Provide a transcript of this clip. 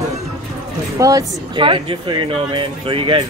Well, it's hard. Yeah, just so you know, man, so you guys